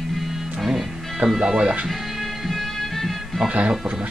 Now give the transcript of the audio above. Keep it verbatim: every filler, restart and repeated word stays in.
No niin, katsotaan voidaanko. Onko se helppo.